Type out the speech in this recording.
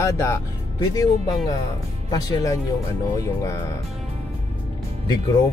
Ada, pwede mo bang pasyalan yung ano, yung The Grove?